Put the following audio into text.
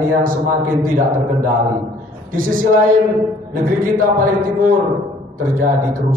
Yang semakin tidak terkendali. Di sisi lain, negeri kita paling timur terjadi kerusakan.